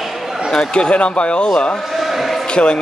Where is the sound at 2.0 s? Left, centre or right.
Centre.